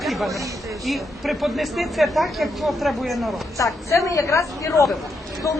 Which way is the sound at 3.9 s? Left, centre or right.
Left.